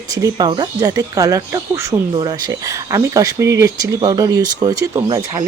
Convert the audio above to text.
Chilli powder, যাতে কালারটা খুব সুন্দর আসে। আমি Kashmiri red chilli powder use করেছি, তোমরা ঝালের।